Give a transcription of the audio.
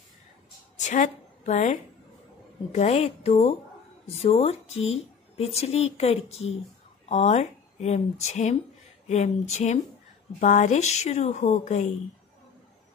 छत पर गए तो जोर की बिजली कड़की और रिमझिम रिमझिम बारिश शुरू हो गई।